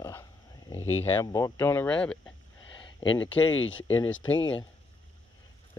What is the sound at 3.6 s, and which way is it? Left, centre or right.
Speech, left.